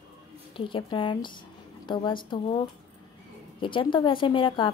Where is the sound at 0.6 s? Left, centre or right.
Left.